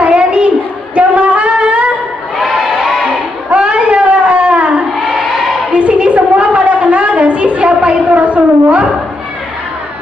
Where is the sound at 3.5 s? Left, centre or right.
Right.